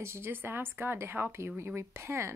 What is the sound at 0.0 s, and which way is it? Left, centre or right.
A woman's voice, right.